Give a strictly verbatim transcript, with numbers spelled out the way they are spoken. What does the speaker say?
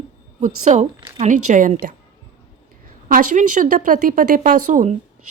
उत्सव आणि जयंत्या. आश्विन शुद्ध प्रतिपदेपासून.